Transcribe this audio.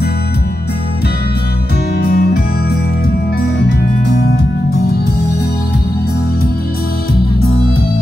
(no speech)